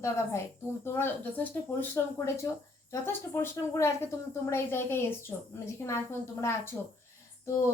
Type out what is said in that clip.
দাদা ভাই, তোমরা যথেষ্ট পরিশ্রম করেছো, যথেষ্ট পরিশ্রম করে আজকে তোমরা এই জায়গায় এসছো, মানে যেখানে এখন তোমরা আছো। তো।